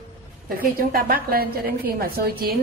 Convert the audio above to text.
Từ khi chúng ta bắc lên cho đến khi mà sôi chín.